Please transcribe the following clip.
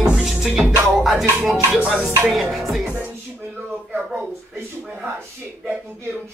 Preaching to your dog, I just want you to understand. Say they ain't shooting love arrows, they shooting hot shit that can get them.